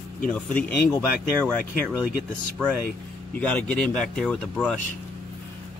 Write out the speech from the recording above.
You know, for the angle back there where I can't really get the spray, you got to get in back there with the brush.